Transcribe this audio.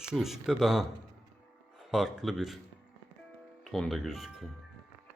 Şu ışıkta daha farklı bir tonda gözüküyor.